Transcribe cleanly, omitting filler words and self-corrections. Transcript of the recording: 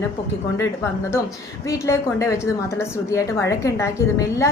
പൊക്കിക്കൊണ്ട് വന്നതും വീട്ടിലേക്ക് കൊണ്ടുപോയി വെച്ചതും മാത്രമല്ല ശ്രുതിയായിട്ട് വഴക്കുണ്ടാക്കിയതും എല്ലാ